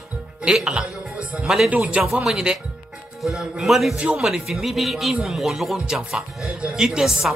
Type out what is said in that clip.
E Ala, maliyɛndenw, janfa man ɲi dɛ. Maninfin o maninfin, n'i b'i mɔgɔ ɲɔgɔn janfa, i tɛ sa.